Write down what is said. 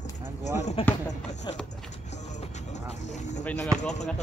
Ang kuwan. May nagagawa pa nga.